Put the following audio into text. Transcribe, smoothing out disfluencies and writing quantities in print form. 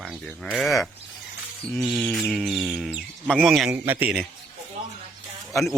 วางเดี๋ยว เออ หมากม่วงหยังนาตีนี่ อัน